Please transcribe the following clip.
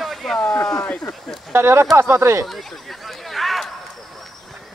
Игрока смотри.